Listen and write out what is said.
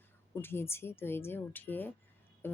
উঠিয়েছি। তো এই যে উঠিয়ে।